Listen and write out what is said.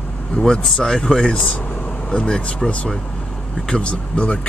It went sideways on the expressway. Here comes another.